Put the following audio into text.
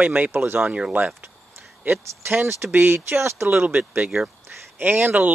Maple is on your left. It tends to be just a little bit bigger and a